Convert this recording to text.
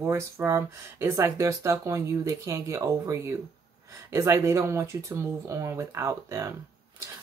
Divorced from. It's like they're stuck on you. They can't get over you. It's like they don't want you to move on without them.